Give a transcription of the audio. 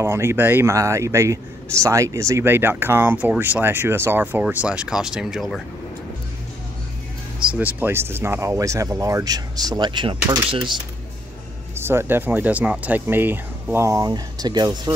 On eBay. My eBay site is ebay.com/usr/costumejeweler. So this place does not always have a large selection of purses, so it definitely does not take me long to go through.